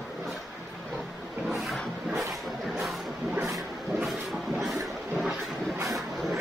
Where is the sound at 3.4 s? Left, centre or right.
Centre.